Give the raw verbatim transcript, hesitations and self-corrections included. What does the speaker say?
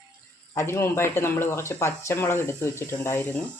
അതിനു മുമ്പായിട്ട് നമ്മൾ കുറച്ച് പച്ചമുളക് എടുത്ത് വെച്ചിട്ടുണ്ടായിരുന്നു.